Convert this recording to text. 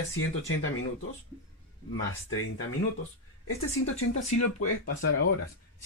180 minutos más 30 minutos. Este 180 sí lo puedes pasar a horas.